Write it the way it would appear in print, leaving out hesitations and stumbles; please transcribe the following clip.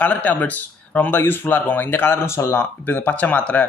Colour tablets ரொம்ப யூஸ்ஃபுல்லாக இருக்கும். இந்த கலர்னு சொல்லலாம். இப்போ இந்த பச்சை மாத்திரை.